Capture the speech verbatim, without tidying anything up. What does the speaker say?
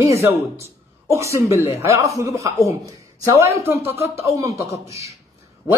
يزود؟ اقسم بالله هيعرفوا يجيبوا حقهم، سواء انت انتقدت أو ما انتقدتش.